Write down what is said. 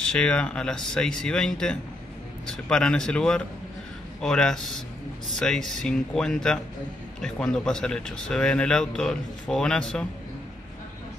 Llega a las 6:20, se para en ese lugar, horas 6:50 es cuando pasa el hecho. Se ve en el auto el fogonazo.